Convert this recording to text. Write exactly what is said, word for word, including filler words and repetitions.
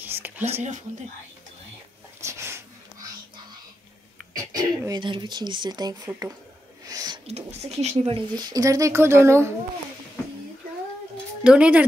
इसके पास मेरा फोन दे। इधर भी खींच देते हैं एक फोटो, दूर से खींचनी पड़ेगी। इधर देखो दोनों, दोनों इधर।